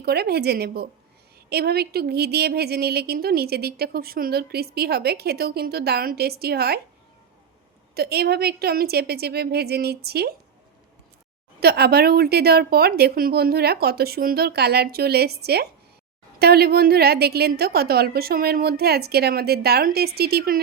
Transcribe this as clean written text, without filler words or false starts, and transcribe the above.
করে ভেজে নেব। এভাবে একটু ঘি দিয়ে ভেজে নিলে কিন্তু নিচের দিকটা খুব সুন্দর ক্রিস্পি হবে, খেতেও কিন্তু দারুণ টেস্টি হয়। তো এভাবে একটু আমি চেপে চেপে ভেজে নিচ্ছি। তো আবারও উল্টে দেওয়ার পর দেখুন বন্ধুরা, কত সুন্দর কালার চলে এসছে। তাহলে বন্ধুরা দেখলেন তো কত অল্প সময়ের মধ্যে আজকের আমাদের দারুণ টেস্টি টিফিন।